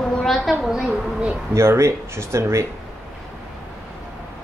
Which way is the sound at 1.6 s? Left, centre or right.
Right.